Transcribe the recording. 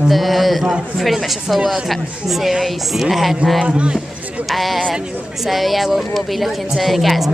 Pretty much a full World Cup series ahead now. So yeah, we'll be looking to get as